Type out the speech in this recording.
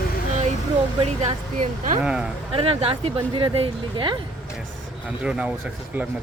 ಇಬ್ರು ಹೋಗ್ಬೇಡಿ ಜಾಸ್ತಿ ಅಂತ. ಆದ್ರೆ ನಾವು ಜಾಸ್ತಿ ಬಂದಿರೋದೇ ಇಲ್ಲಿಗೆ. ಎಸ್, ಅಂದರೂ ನಾವು ಸಕ್ಸಸ್ಫುಲ್ ಆಗಿ.